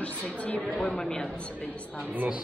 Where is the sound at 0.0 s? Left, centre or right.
Left.